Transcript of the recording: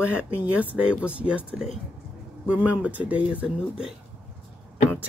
What happened yesterday was yesterday. Remember, today is a new day. Don't